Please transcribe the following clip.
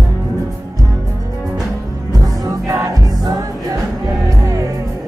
Musuka ison.